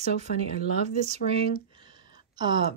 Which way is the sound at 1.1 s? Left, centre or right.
Centre.